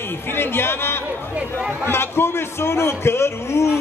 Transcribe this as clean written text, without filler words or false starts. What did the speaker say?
Fila indiana, ma come sono carucci!